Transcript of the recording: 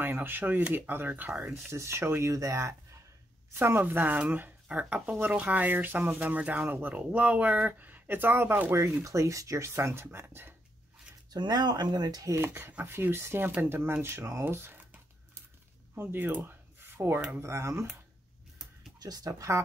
And I'll show you the other cards to show you that some of them are up a little higher, some of them are down a little lower. It's all about where you placed your sentiment. So now I'm going to take a few Stampin' Dimensionals. I'll do 4 of them just to pop.